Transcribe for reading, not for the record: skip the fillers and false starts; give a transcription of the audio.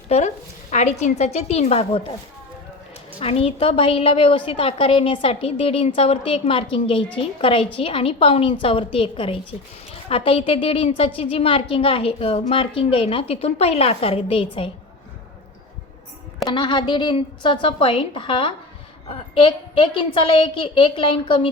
तर 2.5 इंचाचे 3 भाग होतात. आणि इथं बाहीला व्यवस्थित आकार येण्यासाठी 1.5 इंचावरती एक मार्किंग घ्यायची करायची आणि 0.75 इंचावरती एक करायची. आता इथे 1.5 इंचाची जी मार्किंग आहे ना, तिथून पहिला आकार द्यायचा आहे. आणि हा 1.5 इंचाचा पॉईंट हा एक इंचाला एक एक लाईन कमी.